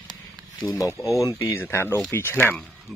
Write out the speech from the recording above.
ជូនបងប្អូនពីស្ថានដូង2ឆ្នាំ។